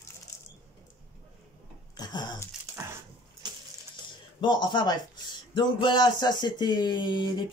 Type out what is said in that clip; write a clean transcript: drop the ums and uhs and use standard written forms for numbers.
Bon, enfin bref. Donc voilà, ça c'était les